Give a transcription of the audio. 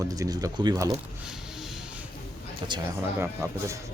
মধ্যে জিনিসগুলো খুবই ভালো। আচ্ছা, এখন আমি আপনাদের।